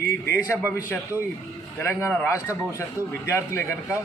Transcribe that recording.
ఈ దేశ భవిష్యత్తు, ఈ తెలంగాణ రాష్ట్ర భవిష్యత్తు విద్యార్థులే కనుక.